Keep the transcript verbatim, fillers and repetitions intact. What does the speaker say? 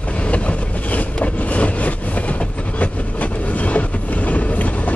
(no speech)